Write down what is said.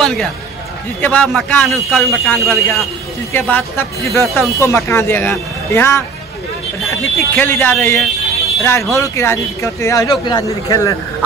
बन गया, जिसके बाद मकान उसका भी मकान बन गया, जिसके बाद सब की व्यवस्था उनको मकान दिया गया। यहाँ राजनीति खेली जा रही है, राजभरों की राजनीति करते हैं, अहिरों की राजनीति खेल रहे हैं।